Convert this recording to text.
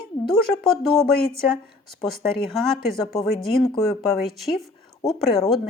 Дуже подобається спостерігати за поведінкою павичів у природних.